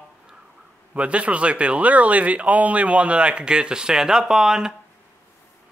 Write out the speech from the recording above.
But this was like literally the only one that I could get it to stand up on.